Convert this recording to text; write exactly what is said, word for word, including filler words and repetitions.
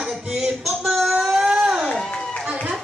กับกรีนปรบมือ อ่ะถ้า